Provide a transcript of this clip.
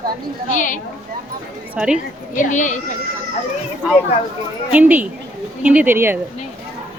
Sorry, Hindi தெரியாது.